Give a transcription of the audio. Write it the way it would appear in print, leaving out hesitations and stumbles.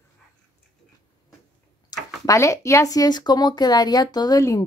¿Vale? Y así es como quedaría todo el interior.